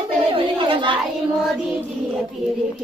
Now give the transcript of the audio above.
दिलाई मोदी जी।